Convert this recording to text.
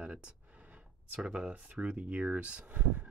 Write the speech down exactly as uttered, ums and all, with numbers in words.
It's sort of a through the years.